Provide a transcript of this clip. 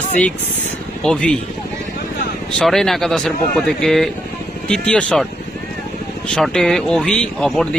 6 অভি, সরেন একাদশের পক্ষ থেকে তৃতীয় শট, শটে অভি, অপরদিকে।